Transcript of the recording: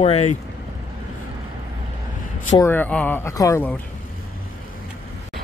For a carload.